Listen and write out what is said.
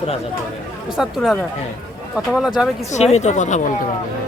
হাজার টাকা। 75,000। হ্যাঁ। কথা বলা যাবে কিছু ভাই? সীমিত কথা বলতে পারবে।